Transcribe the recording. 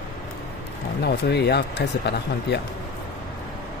好，那我这边也要开始把它换掉。